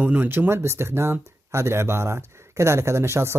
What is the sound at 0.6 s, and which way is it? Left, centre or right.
Speech, right.